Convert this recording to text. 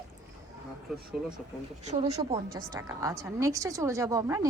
মাত্র 1650 টাকা। 1650 টাকা। আচ্ছা, নেক্সটে চলে যাব আমরা।